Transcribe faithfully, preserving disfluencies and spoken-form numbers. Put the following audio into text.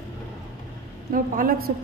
ನಾವು ಪಾಲಕ್ ಸೊಪ್ಪು.